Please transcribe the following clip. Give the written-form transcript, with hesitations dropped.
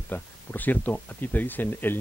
Por cierto, a ti te dicen el